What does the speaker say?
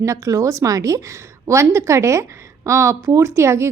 Close ಮಾಡಿ ಒಂದು ಕಡೆ ಪೂರ್ತಿಯಾಗಿ.